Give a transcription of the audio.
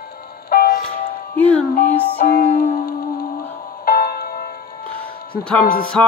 Yeah, I miss you. Sometimes it's hard.